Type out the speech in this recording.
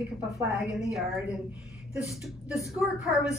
Pick up a flag in the yard, and the scorecard was